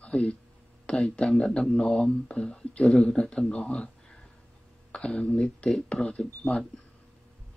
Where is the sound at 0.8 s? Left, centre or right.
Centre.